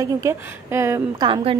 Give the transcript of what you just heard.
क्योंकि काम करने।